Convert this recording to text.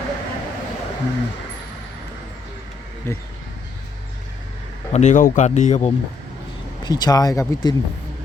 นี่ วันนี้ก็โอกาสดีครับผม พี่ชายกับพี่ติน